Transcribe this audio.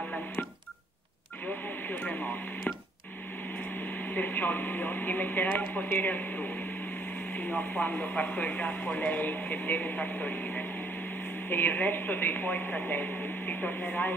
All'antico giorni più remoti. Perciò Dio ti metterà in potere altrui, fino a quando partorirà colei che deve partorire, e il resto dei tuoi fratelli ritornerà.